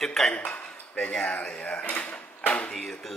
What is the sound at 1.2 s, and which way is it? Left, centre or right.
Speech, left.